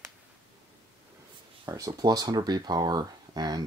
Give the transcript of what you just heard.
Alright, so plus 100 B power and